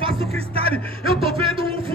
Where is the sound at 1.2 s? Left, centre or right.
Right.